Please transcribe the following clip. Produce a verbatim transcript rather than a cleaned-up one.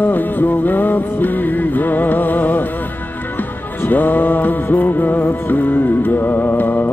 찬송합시다. 찬송합시다.